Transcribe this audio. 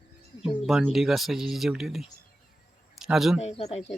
भांडी घासायची जेवलेली. अजून? काय करायचं?